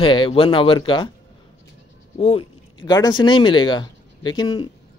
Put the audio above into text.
है 1 आवर का, वो गार्डन से नहीं मिलेगा, लेकिन।